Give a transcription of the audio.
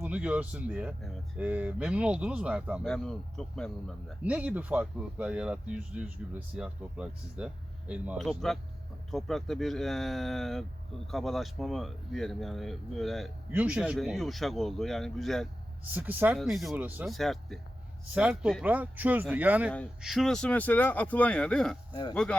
Bunu görsün diye. Evet. Memnun oldunuz mu Ertan Bey? Memnunum. Çok memnunum hem de. Ne gibi farklılıklar yarattı %100 gübre siyah toprak sizde? Elma ağacında. Toprakta bir kabalaşma mı diyelim yani böyle güzel bir Yumuşacık mı oldu? yumuşak oldu. Yani güzel. Sıkı sert miydi burası? Sertti. Sert toprağı çözdü. Yani şurası mesela atılan yer değil mi? Evet. Bakın.